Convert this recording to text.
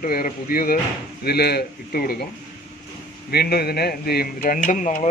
വേറെ പുതിയത് ഇതിൽ ഇട്ട് കൊടുക്കും. വീണ്ടും ഇതിനെ എന്ത് ചെയ്യും, രണ്ടും നമ്മൾ.